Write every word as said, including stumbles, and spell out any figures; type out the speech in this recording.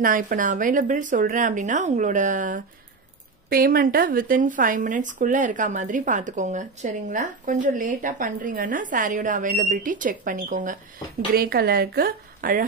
நான் இப்போ நான் அவைலபிள் சொல்கிறேன் அப்படின்னா உங்களோட பேமெண்ட்டை வித்தின் ஃபைவ் மினிட்ஸ்க்குள்ளே இருக்க மாதிரி பார்த்துக்கோங்க, சரிங்களா? கொஞ்சம் லேட்டாக பண்ணுறீங்கன்னா சாரியோட அவைலபிலிட்டி செக் பண்ணிக்கோங்க. கிரே கலருக்கு அழகாக.